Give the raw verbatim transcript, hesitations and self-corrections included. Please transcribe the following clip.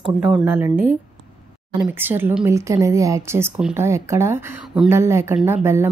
ఉండాలండి. మన మిక్చర్లో మిల్క్ అనేది యాడ్ చేసుకుంటా ఎక్కడ ఉండలు లేకుండా బెల్లం.